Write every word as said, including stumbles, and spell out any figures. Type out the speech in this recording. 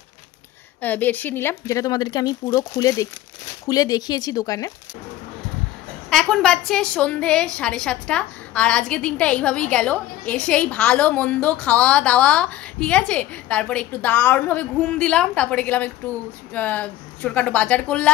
Bedsheet নিলাম, যেটা তোমাদেরকে আমি পুরো খুলে দেখ খুলে দেখিয়েছি দোকানে। এখন বাজছে সন্ধে সাড়ে সাতটা, আর আজকের দিনটা এইভাবেই গেল। এসেই ভালো মন্দ খাওয়া দাওয়া, ঠিক আছে, তারপরে একটু দারুণভাবে ঘুম দিলাম, তারপরে গেলাম একটু ছোটোখাটো বাজার করলাম।